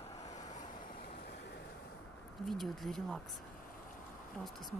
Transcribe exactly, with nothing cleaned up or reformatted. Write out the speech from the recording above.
Видео для релакса. Просто смотри.